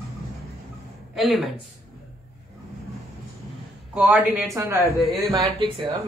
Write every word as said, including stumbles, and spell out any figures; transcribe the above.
Elements. Coordinates అని రాయదు, ఇది matrix కదా.